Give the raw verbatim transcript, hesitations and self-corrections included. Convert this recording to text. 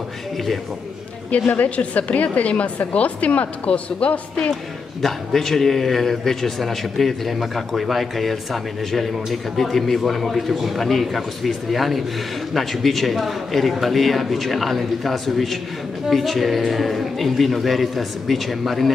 I lijepo. Jedna večer sa prijateljima, sa gostima, tko su gosti? Da, večer je večer sa našim prijateljima, kako i Vajka, jer sami ne želimo nikad biti, mi volimo biti u kompaniji, kako svi Istrijani. Znači, bit će Erik Balija, bit će Alen Vitasović, bit će In Vino Veritas, bit će Marine.